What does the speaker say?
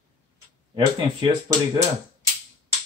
Everything feels pretty good.